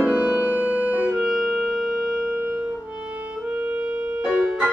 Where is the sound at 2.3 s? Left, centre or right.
Right.